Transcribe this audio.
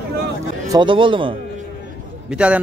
Savdo bo'ldimi? Bitta.